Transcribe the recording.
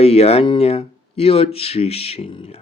Покаяння і очищення.